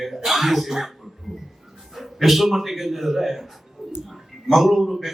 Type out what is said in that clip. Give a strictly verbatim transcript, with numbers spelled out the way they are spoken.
ಅಲ್ಲಿಯೇ ಸೇವೆ ಕೊಟ್ಟರು. ಎಷ್ಟರ ಮಟ್ಟಿಗೆ ಅಂತ ಹೇಳಿದ್ರೆ, ಮಂಗಳೂರು.